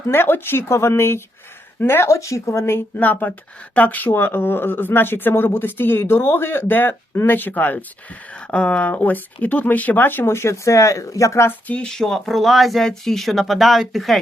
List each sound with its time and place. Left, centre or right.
0.1 s speech: left
2.0 s speech: left
11.7 s speech: centre